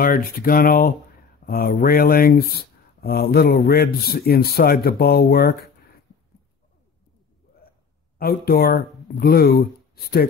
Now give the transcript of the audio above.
Enlarged gunwale, railings, little ribs inside the bulwark, outdoor glue stick.